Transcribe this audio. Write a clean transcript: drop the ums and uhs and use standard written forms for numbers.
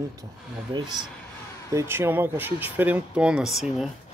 Uma vez. Daí tinha uma que eu achei diferentona assim, né?